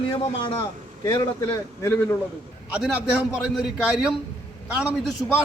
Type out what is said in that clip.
നിയമമാണ് കേരളത്തിലെ നിലവിലുള്ളത്. അതിന് അദ്ദേഹം പറയുന്ന ഒരു കാര്യം, കാരണം ഇത് ശുപാർശ.